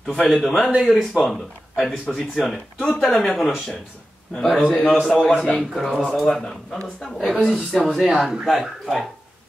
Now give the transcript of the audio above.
Tu fai le domande e io rispondo. Hai a disposizione tutta la mia conoscenza. Non lo stavo guardando. Non lo stavo guardando. Non lo stavo guardando. E così ci stiamo 6 anni. Dai, fai.